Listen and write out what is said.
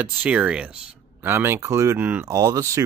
Serious. I'm including all the